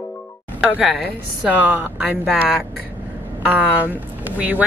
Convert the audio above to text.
Okay, so I'm back. We went